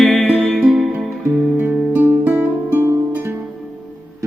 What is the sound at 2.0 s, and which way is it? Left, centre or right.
Music, right.